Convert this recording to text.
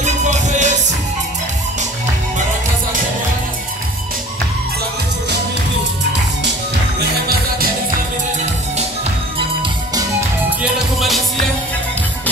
Kwake Yesu, baraka zake Bwana za kutukabidhi, rehema zake ni za milele. Tukienda kumalizia.